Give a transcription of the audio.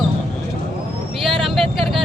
BR Ambedkar గారి.